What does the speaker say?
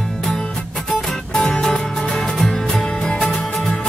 (no speech)